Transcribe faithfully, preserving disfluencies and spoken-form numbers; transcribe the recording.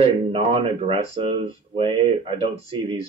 Non-aggressive way. I don't see these.